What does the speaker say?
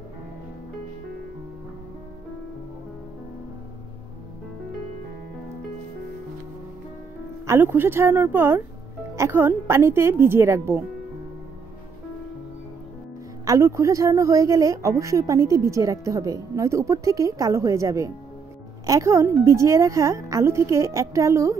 আলু খোসা ছাড়ানোর পর এখন পানিতে ভিজিয়ে রাখবো। আলুর খোসা ছাড়ানো হয়ে গেলে অবশ্যই পানিতে ভিজিয়ে রাখতে হবে, নয়তো উপর থেকে কালো হয়ে যাবে। এখন ভিজিয়ে রাখা আলু থেকে একটা আলু